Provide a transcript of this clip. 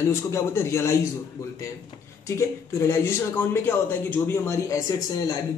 यानी उसको क्या बोलते हैं, रियलाइज बोलते हैं, ठीक है। तो रियलाइजेशन अकाउंट में क्या होता है कि जो भी हमारी एसेट्स हैं, लायबिलिटी।